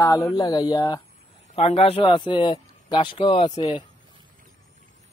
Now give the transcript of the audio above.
আলুর লাগাইয়া, ফাঙ্গাসও আছে, ঘাসকাও আছে।